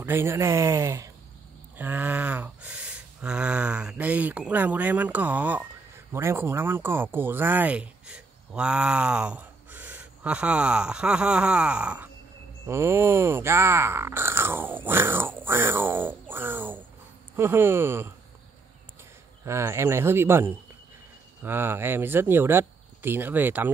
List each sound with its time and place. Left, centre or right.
0.0 s speech: centre
19.4 s speech: centre